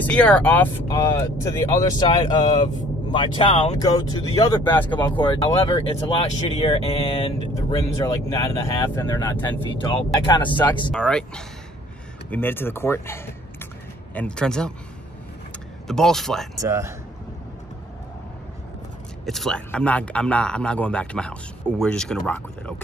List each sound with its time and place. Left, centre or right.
0.0 s speech: centre
5.7 s speech: centre
10.9 s a man's voice: centre
15.9 s a man's voice: centre
19.2 s a man's voice: centre